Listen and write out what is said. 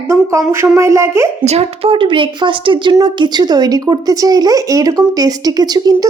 একদম কম সময় লাগে। ঝটপট ব্রেকফাস্টের জন্য কিছু তৈরি করতে চাইলে এরকম টেস্টি কিছু কিন্তু।